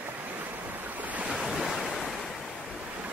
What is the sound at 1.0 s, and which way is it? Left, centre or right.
Waves, right.